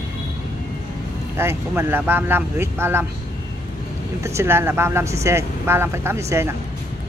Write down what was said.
Đây của mình là 35 GX35, dung tích xi lanh là 35 cc, 35,8 cc nè.